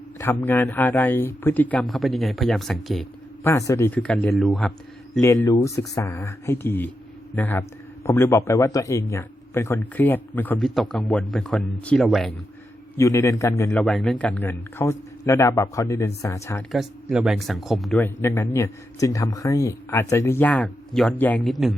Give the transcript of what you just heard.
ทำงานอะไรพฤติกรรมเขาเป็นยังไงพยายามสังเกตพฤหัสบดีคือการเรียนรู้ครับ เรียนรู้ศึกษาให้ดีนะครับ ผมลืมบอกไปว่าตัวเองเนี่ยเป็นคนเครียดเป็นคนวิตกกังวล เป็นคนขี้ระแวง อยู่ในเดือนการเงินระแวงเรื่องการเงินเขาแล้วดาวบาปเขาในเดือนสาชาติก็ระแวงสังคมด้วย ดังนั้นเนี่ยจึงทำให้อาจจะได้ยากย้อนแย้งนิดหนึ่ง